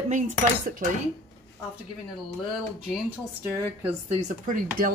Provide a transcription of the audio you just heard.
It means basically, after giving it a little gentle stir, because these are pretty delicate.